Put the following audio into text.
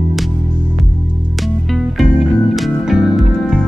(no speech)